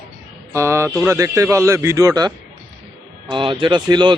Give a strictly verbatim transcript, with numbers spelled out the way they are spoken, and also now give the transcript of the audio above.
আহ, তোমরা দেখতেই পারলে ভিডিওটা, আহ, যেটা ছিল।